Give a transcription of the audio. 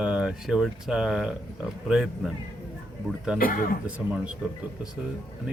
शेवटचा प्रयत्न बुडताना जो जसा माणूस करतो तसं अनेक.